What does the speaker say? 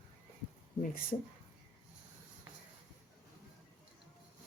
Mix.